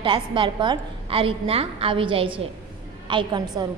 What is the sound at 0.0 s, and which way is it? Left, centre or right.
A woman's voice, right.